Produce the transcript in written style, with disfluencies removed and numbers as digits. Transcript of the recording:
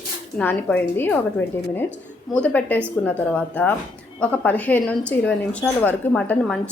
నానిపోయింది. ఒక 20 మినిట్స్ మూత పెట్టేసుకున్న తర్వాత ఒక 15 నుంచి 20 నిమిషాల వరకు మటన్ మంచి.